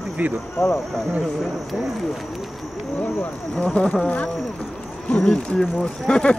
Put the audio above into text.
Vido. Olha lá, o cara. Menti, moço.